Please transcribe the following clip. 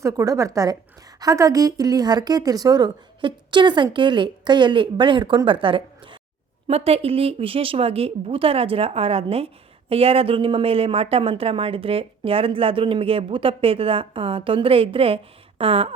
ಕೂಡ ಬರ್ತಾರೆ. ಹಾಗಾಗಿ ಇಲ್ಲಿ ಹರಕೆ ತೀರಿಸೋರು ಹೆಚ್ಚಿನ ಸಂಖ್ಯೆಯಲ್ಲಿ ಕೈಯಲ್ಲಿ ಬಳೆ ಹಿಡ್ಕೊಂಡು ಬರ್ತಾರೆ. ಮತ್ತು ಇಲ್ಲಿ ವಿಶೇಷವಾಗಿ ಭೂತರಾಜರ ಆರಾಧನೆ. ಯಾರಾದರೂ ನಿಮ್ಮ ಮೇಲೆ ಮಾಟ ಮಂತ್ರ ಮಾಡಿದರೆ, ಯಾರಿಂದಲಾದರೂ ನಿಮಗೆ ಭೂತ ಪ್ರೇತದ ತೊಂದರೆ ಇದ್ದರೆ.